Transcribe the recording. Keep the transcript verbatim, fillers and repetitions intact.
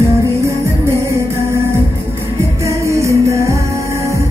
너를 향한 내 맘 헷갈리지 마.